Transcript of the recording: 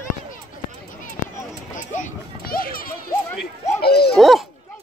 Oh!